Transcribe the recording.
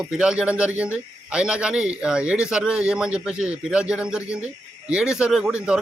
ఫిర్యాదు చేయడం జరిగింది. అయినా కానీ ఏడీ సర్వే చేయమని చెప్పేసి ఫిర్యాదు చేయడం జరిగింది. ఏడీ సర్వే కూడా ఇంతవరకు.